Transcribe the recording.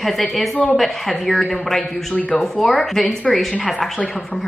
Because it is a little bit heavier than what I usually go for. The inspiration has actually come from her.